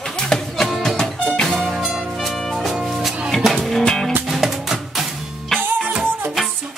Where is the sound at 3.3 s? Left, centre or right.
Centre.